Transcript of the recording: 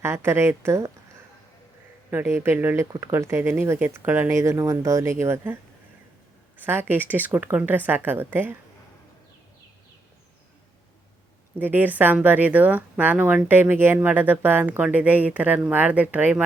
ಆ ಥರ ಇತ್ತು. ನೋಡಿ, ಬೆಳ್ಳುಳ್ಳಿ ಕುಟ್ಕೊಳ್ತಾ ಇದ್ದೀನಿ. ಇವಾಗ ಎತ್ಕೊಳ್ಳೋಣ ಇದನ್ನು ಒಂದು ಬೌಲಿಗೆ. ಇವಾಗ ಸಾಕು, ಇಷ್ಟಿಷ್ಟು ಕುಟ್ಕೊಂಡ್ರೆ ಸಾಕಾಗುತ್ತೆ. ದಿಢೀರ್ ಸಾಂಬಾರಿದು. ನಾನು ಒನ್ ಟೈಮಿಗೆ ಏನು ಮಾಡೋದಪ್ಪ ಅಂದ್ಕೊಂಡಿದ್ದೆ, ಈ ಥರ ಮಾಡಿದೆ, ಟ್ರೈ.